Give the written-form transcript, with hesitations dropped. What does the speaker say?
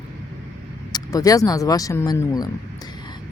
Пов'язана з вашим минулим.